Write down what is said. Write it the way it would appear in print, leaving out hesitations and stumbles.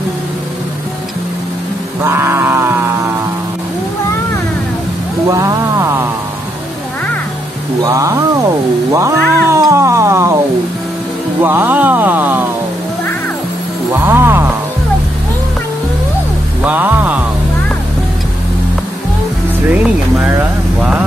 Wow. Wow. Wow. Wow. Wow. Wow. Wow. Wow. It's raining, Amara. Wow.